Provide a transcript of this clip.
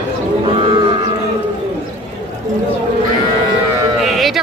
এটা।